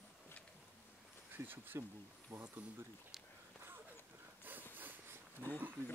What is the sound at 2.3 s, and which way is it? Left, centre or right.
Speech, right.